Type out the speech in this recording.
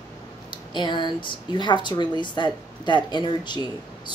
And you have to release that energy.